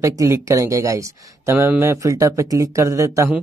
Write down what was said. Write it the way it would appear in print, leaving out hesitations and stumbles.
पे क्लिक करेंगे गाइस। तो मैं फिल्टर पे क्लिक कर देता हूँ।